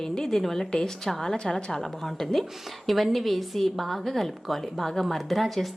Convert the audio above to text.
దీనివల్ల టేస్ట్ చాలా చాలా చాలా బాగుంటుంది. ఇవన్నీ వేసి బాగా కలుపుకోవాలి. బాగా మర్దనా చేసిన.